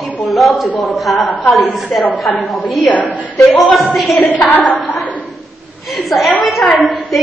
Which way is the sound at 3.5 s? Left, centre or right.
Centre.